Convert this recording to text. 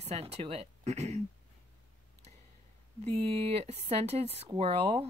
Scent to it. The Scented Squirrel.